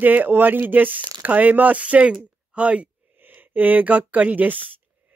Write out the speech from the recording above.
で終わりです。買えません。はい。がっかりです。